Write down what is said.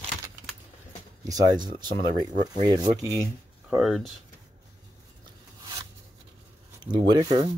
Besides some of the rated rookie cards. Lou Whitaker.